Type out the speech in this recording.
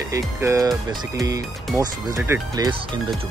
एक basically most visited place in the.